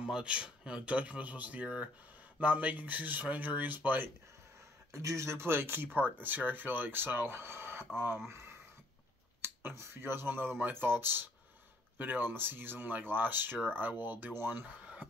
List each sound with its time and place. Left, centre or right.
0.0 s speech: centre; by 4.1 s right
4.9 s speech: right
9.4 s speech: right